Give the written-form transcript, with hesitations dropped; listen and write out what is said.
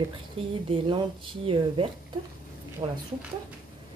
J'ai pris des lentilles vertes pour la soupe.